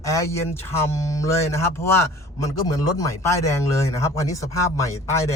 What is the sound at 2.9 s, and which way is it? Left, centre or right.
Speech, centre.